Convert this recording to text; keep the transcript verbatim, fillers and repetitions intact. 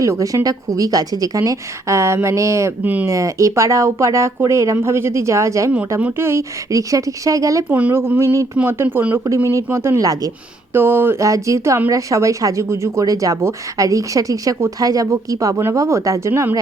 লোকেশনটা খুবই কাছে, যেখানে মানে এপাড়া ওপাড়া করে এরমভাবে যদি যাওয়া যায়, মোটামুটি ওই রিক্সা টিক্সায় গেলে পনেরো মিনিট মতন, পনেরো কুড়ি মিনিট মতন লাগে। তো যেহেতু আমরা সবাই সাজুগুজু করে যাব, আর রিক্সা টিক্সা কোথায় যাব, কী পাবো না পাবো, তার জন্য আমরা।